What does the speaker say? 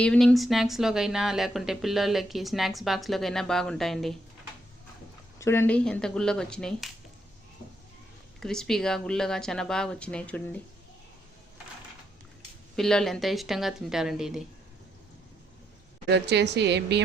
Evening స్నాక్స్లోకైనా లేకుంటే పిల్లలకి snacks బాక్స్లోకైనా బాగుంటాయండి. చూడండి ఎంత గుల్లగా వచ్చినాయి, క్రిస్పీగా గుల్లగా చాలా బాగా వచ్చినాయి చూడండి. పిల్లలు ఎంత ఇష్టంగా తింటారండి ఇది. ఇది వచ్చేసి బియ్యం.